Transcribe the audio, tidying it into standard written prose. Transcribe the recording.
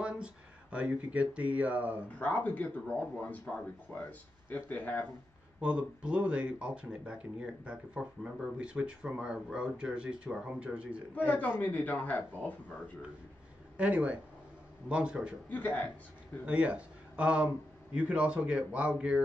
Ones. You could get the Probably get the road ones by request if they have them. Well, the blue, they alternate back and forth. Remember, we switched from our road jerseys to our home jerseys. But that don't mean they don't have both of our jerseys. Anyway, long story short. You can ask. Yes. You could also get Wild Gear.